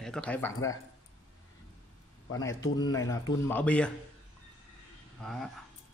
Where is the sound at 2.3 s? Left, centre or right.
Centre.